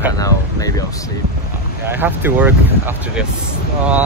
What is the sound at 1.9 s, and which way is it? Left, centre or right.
Speech, centre.